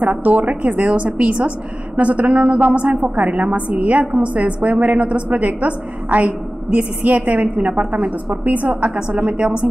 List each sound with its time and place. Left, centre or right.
0.0 s a woman's voice: right
3.2 s a woman's voice: right
3.5 s a woman's voice: right